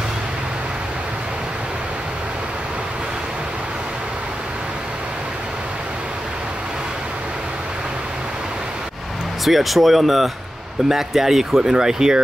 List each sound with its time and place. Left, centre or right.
9.4 s speech: centre